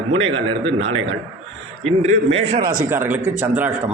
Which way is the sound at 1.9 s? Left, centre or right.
Right.